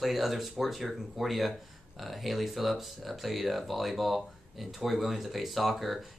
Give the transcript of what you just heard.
Played other sports here at Concordia. Haley Phillips played volleyball, and Tori Williams played soccer.